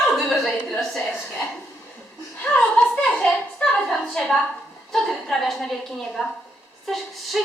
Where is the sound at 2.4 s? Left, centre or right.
Centre.